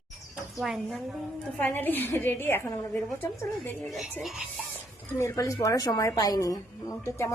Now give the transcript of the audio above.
তো finally ready, এখন আমরা বেরোবো। চলো চলো, দেরি হয়ে যাচ্ছে। নেল পালিশ পরার সময় পাইনি। তো কেমন।